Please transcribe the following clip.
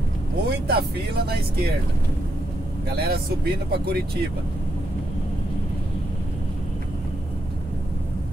Muita fila na esquerda. Galera subindo para Curitiba.